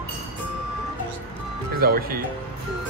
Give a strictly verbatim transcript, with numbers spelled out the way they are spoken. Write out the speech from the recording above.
ピザ美味しい？